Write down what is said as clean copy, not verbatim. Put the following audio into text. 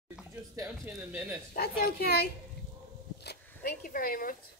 Just down to you in a minute. That's okay. Thank you very much.